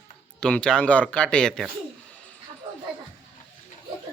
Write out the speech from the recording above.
तुमच्या अंगावर काटे येतात.